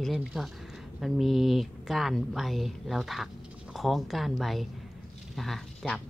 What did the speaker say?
เล่นก็มันมีก้านใบเราถักคล้องก้านใบ นะคะจับ